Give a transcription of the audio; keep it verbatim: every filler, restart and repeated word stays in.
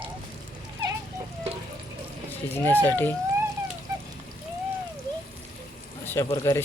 शिजण्यासाठी अशा प्रकारे.